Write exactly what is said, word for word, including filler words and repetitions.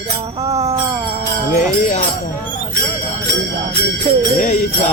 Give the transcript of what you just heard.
नहीं आता। नहीं।